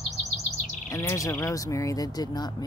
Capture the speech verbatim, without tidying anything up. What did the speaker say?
And there's a rosemary that did not make.